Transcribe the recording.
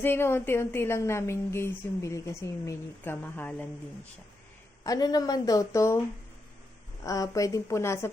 Kasi unti-unti lang namin guys yung bili kasi may kamahalan din siya. Ano naman daw to? Pwedeng punasan.